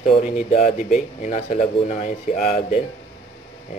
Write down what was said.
Story ni Daddy Bay. Eh, nasa Laguna ngayon si Alden.